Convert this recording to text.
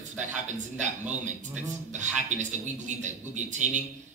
That happens in that moment, that's the happiness that we believe that we'll be obtaining.